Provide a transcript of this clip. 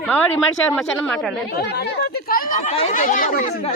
మావాడు ఈ మనిషి ఎవరు మా చిన్న మాట్లాడలేదు.